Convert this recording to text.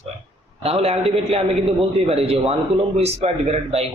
তাহলে আলটিমেটলি আমি কিন্তু বলতেই পারি যে 1 coulomb square divided by